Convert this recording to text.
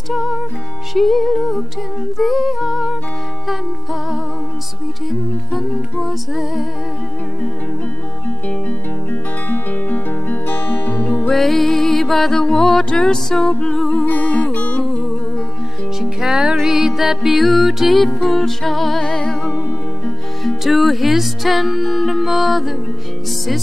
Dark, she looked in the ark and found sweet infant was there. And away by the water so blue, she carried that beautiful child to his tender mother, his sister.